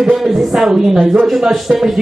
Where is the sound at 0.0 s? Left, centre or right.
Centre.